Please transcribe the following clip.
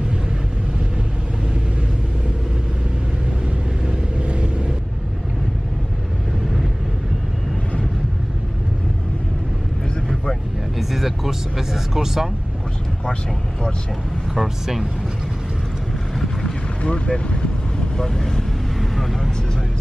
Here's the viewpoint. Yeah. Is this a course? Is this Kurseong? Kurseong. Kurseong. Kurseong. Good then. But no, season is.